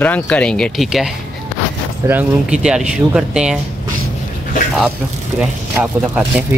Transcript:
रंग करेंगे, ठीक है। रंग रूंग की तैयारी शुरू करते हैं, आप लोग आपको दिखाते हैं फिर।